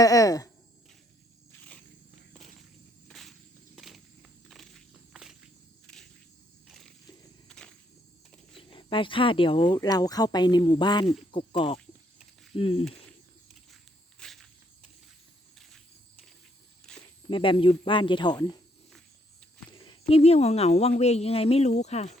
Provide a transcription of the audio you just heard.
เออ ไปค่ะเดี๋ยวเราเข้าไปในหมู่บ้านกกอก แม่แบมอยู่บ้านยายถอน เงียบๆเหงาๆวังเวงยังไงไม่รู้ค่ะ